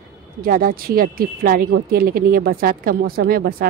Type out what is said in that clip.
ज़्यादा अच्छी आती फ्लावरिंग होती है। लेकिन ये बरसात का मौसम है, बरसात।